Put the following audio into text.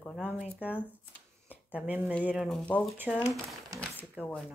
Económicas. También me dieron un voucher, así que bueno.